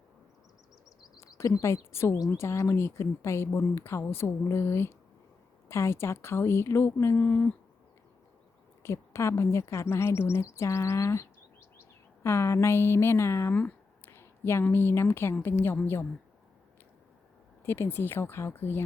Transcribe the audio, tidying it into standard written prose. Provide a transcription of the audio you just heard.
ขึ้นไปสูงจ้ามื้อนี้ขึ้นไปบนเขาสูงเลย ถ่ายจากเขาอีกลูกหนึ่ง เก็บภาพบรรยากาศมาให้ดูนะจ๊ะ ในแม่น้ำยังมีน้ำแข็งเป็นหย่อมๆ ที่เป็นสีขาวๆคือยัง